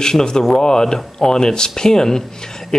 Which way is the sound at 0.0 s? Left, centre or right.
Left.